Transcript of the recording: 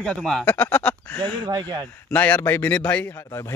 क्या तुम्हारा जयवीर भाई क्या? ना यार भाई, विनीत भाई।